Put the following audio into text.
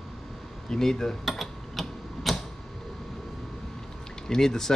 You need the